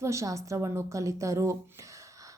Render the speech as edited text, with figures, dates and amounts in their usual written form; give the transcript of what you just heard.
ತತ್ವಶಾಸ್ತ್ರವನ್ನು ಕಲಿತರು.